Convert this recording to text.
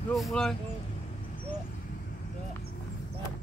Yuk mulai. 1, 2, 3, 4.